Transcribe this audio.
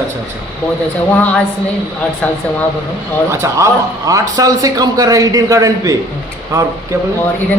अच्छा। बहुत अच्छा। वहाँ आज से नहीं, 8 साल से वहाँ पर हूँ। और अच्छा, आप 8 साल से काम कर रहे हैं ईडन गार्डन पे। और क्या बोले? और ईडन।